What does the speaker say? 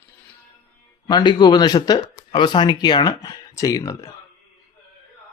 മാണ്ഡൂക്യോപനിഷത്ത് അവസാനിക്കുകയാണ് ചെയ്യുന്നത്.